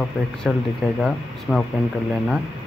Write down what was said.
Excel दिखेगा, उसमें open कर लेना।